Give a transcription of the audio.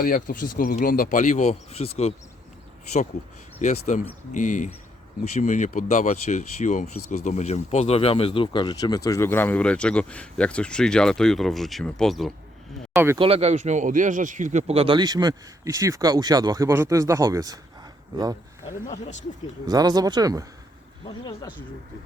Jak to wszystko wygląda, paliwo, wszystko w szoku jestem i musimy nie poddawać się siłą, wszystko zdobędziemy. Pozdrawiamy, zdrówka życzymy, coś dogramy w razie czego, jak coś przyjdzie, ale to jutro wrzucimy. Pozdro. Panowie, kolega już miał odjeżdżać, chwilkę pogadaliśmy i siwka usiadła, chyba że to jest dachowiec. Ale ma chyba skówkę żółtą. Zaraz zobaczymy. Ma chyba znacznik żółty.